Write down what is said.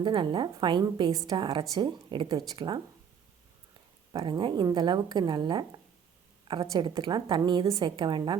நல்லா ஃபைன் பேஸ்ட்டாக அரைச்சி எடுத்து வச்சுக்கலாம். பாருங்கள், இந்த அளவுக்கு நல்லா அரைச்சி எடுத்துக்கலாம். தண்ணி எதுவும் சேர்க்க வேண்டாம்.